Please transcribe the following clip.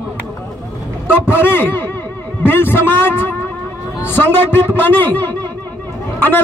તો ફરી ભીલ સમાજ સંગઠિત બની અને.